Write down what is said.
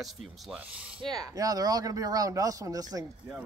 Fumes left. Yeah. Yeah, they're all going to be around us when this thing. Yeah.